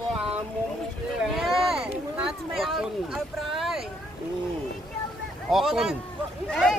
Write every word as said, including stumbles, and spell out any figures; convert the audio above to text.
អាមុំ បានថ្មីឲ្យឲ្យប្រៃ អរគុណ។